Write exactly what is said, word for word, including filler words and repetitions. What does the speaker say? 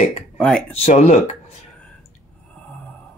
Right. So look.